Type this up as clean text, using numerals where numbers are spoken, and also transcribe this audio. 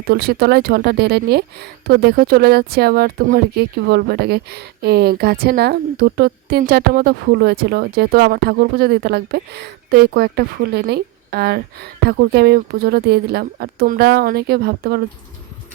তুলসীর তলায় জলটা ঢেলে নিয়ে তো দেখো চলে যাচ্ছে আবার তোমার গিয়ে কী বলবো এটাকে, গাছে না দুটো তিন চারটার মতো ফুল হয়েছিল, যেহেতু আমার ঠাকুর পুজো দিতে লাগবে তো এই কয়েকটা ফুল এনেই আর ঠাকুরকে আমি পুজোটা দিয়ে দিলাম। আর তোমরা অনেকে ভাবতে পারো।